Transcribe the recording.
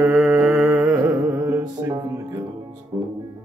Save from the gallows pole.